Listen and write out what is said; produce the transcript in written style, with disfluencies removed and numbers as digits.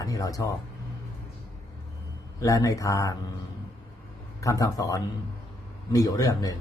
ที่เราชอบ และในทาง คำสั่งสอน มีอยู่เรื่องหนึ่ง